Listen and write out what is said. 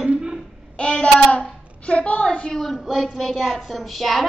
And Triple, if you would like to make out some shout